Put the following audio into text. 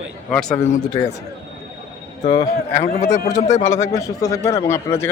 WhatsApp imo দুটোই আছে। তো এখনকার মতো এ পর্যন্তই। ভালো থাকবেন, সুস্থ থাকবেন এবং আপনারা যেখানে।